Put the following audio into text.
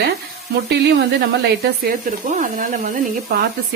முட்டையிலையும் வந்து நம்ம லைட்டா சேர்த்துருக்கோம். அதனால வந்து நீங்க பார்த்து.